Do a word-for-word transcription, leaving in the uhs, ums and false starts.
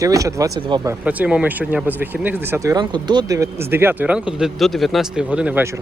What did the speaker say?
Кевича двадцять два Б. Працюємо ми щодня без вихідних з десятої ранку до дев'ятої, з дев'ятої ранку до дев'ятнадцятої години вечора.